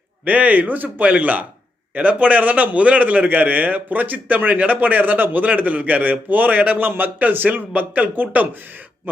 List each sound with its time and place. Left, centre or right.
0.3 s a man's voice: right